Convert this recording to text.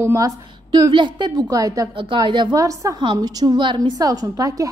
Olmaz. Dövlətdə bu qayda varsa, hamı üçün var. Misal üçün, tutaq ki,